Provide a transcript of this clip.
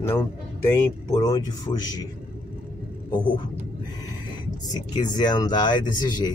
Não tem por onde fugir. Ou se quiser andar é desse jeito.